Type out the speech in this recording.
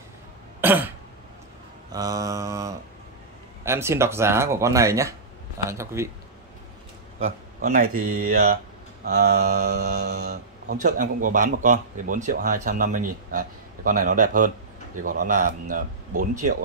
Em xin đọc giá của con này nhé, cho quý vị. Vâng, con này thì hôm trước em cũng có bán một con thì 4.250.000. Đấy, thì con này nó đẹp hơn thì của nó là 4 triệu.